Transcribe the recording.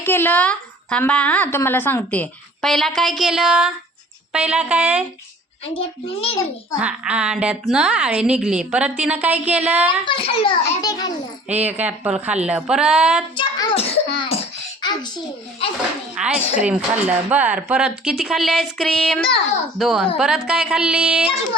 केलं? थांबा हा, तुम्हाला सांगते. पहिला काय केलं? पहिला काय? हा, अंड्यातनं आळी निघली. परत तिनं काय केलं? एक ॲपल खाल्लं. परत आईस्क्रीम खाल्लं. बर, परत किती खाल्ले आईस्क्रीम? दोन. परत काय खाल्ली?